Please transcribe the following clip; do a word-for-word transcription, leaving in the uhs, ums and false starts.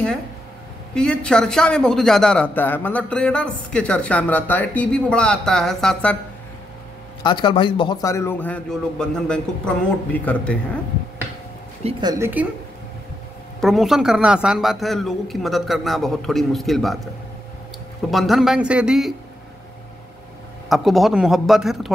है कि ये चर्चा में बहुत ज़्यादा रहता है, मतलब ट्रेडर्स के चर्चा में रहता है, टीवी पर बड़ा आता है। साथ साथ आजकल भाई बहुत सारे लोग हैं जो लोग बंधन बैंक को प्रमोट भी करते हैं, ठीक है, लेकिन प्रमोशन करना आसान बात है, लोगों की मदद करना बहुत थोड़ी मुश्किल बात है। तो बंधन बैंक से यदि आपको बहुत मोहब्बत है तो।